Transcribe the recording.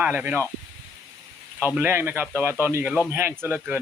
มาแล้วพี่น้อง เข้ามื้อแลงนะครับ แต่ว่าตอนนี้ก็ลมแฮงซะเหลือเกิน